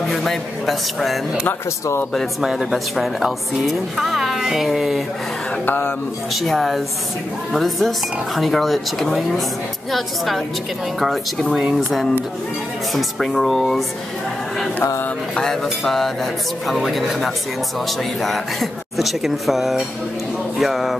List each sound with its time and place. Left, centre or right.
0.0 s a woman's voice: centre
2.4 s a woman's voice: centre
5.7 s a man's voice: left
6.3 s a woman's voice: centre
15.3 s a woman's voice: centre